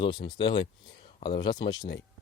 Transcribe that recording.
Зовсім стиглий, але вже смачний.